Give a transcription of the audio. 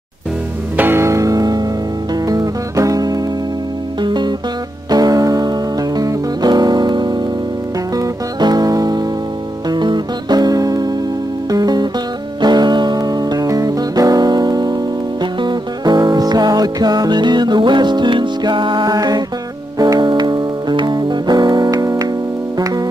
I saw it coming in the western sky.